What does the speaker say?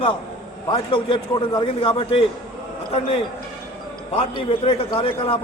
పార్టీలోకి చేర్చుకోవడం జరిగింది. కాబట్టి అతన్ని పార్టీ వ్యతిరేక కార్యకలాపాలు.